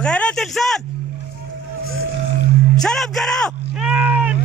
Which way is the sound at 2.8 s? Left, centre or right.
Centre.